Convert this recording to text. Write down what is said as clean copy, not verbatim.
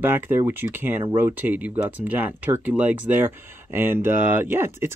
Back there, which you can rotate. You've got some giant turkey legs there, and yeah, it's